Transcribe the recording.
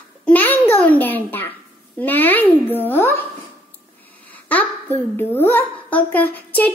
Mango ఉండే అంట. Mango అప్పుడు ఒక చెట్టు.